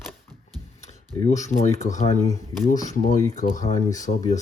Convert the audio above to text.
Już, moi kochani, sobie.